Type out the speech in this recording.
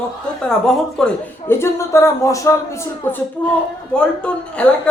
রক্ত তারা বহন করে। এজন্য তারা মশাল মিছিল করছে। পুরো পল্টন এলাকা।